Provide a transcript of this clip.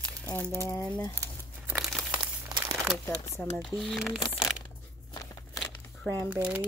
And then picked up some of these cranberry.